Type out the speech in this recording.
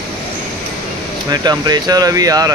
इसमें टेम्परेचर अभी आ रहा।